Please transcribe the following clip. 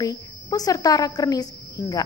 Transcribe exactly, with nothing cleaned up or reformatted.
Peserta Rakernis hingga.